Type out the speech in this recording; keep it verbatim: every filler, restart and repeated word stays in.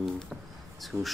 to.